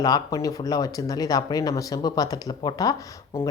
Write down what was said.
Lock பண்ணி ஃபுல்லாக வச்சுருந்தாலும் இதை அப்படியே நம்ம செம்பு பாத்திரத்தில் போட்டால் உங்கள்.